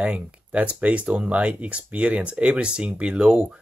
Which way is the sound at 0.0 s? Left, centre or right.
Right.